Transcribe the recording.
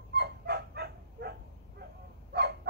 (no speech)